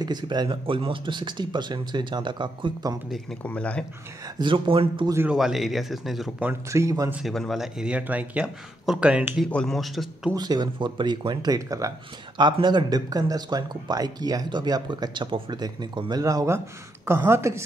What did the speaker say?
किसी प्राइस में ऑलमोस्ट 60% से ज़्यादा का क्विक पंप देखने को मिला है। 0.20 वाले एरिया से इसने 0.317 वाला एरिया ट्राई किया और करेंटली ऑलमोस्ट 274 पर ये कॉइन ट्रेड कर रहा है। आपने अगर डिप के अंदर इस कॉइन को बाय किया है तो अभी आपको एक अच्छा प्रॉफिट देखने को मिल रहा होगा। कहाँ तक इस